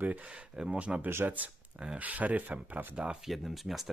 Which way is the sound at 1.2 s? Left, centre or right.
Right.